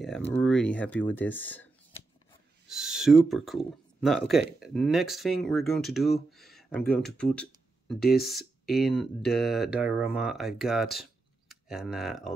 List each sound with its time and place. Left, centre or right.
0.0 s speech: centre
2.7 s speech: centre
8.0 s speech: left
8.6 s speech: centre